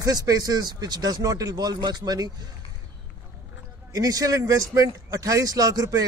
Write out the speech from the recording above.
Office spaces which does not involve much money. Initial investment 28 lakh रुपए।